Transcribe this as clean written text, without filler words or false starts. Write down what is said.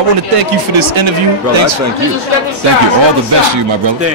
I want to thank you for this interview. Brother, I thank you. Thank you. All the best to you, my brother.